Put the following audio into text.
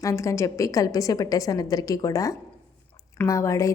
అందుకని చెప్పి కలిపేసే పెట్టేశాను ఇద్దరికి కూడా. మా వాడైతే.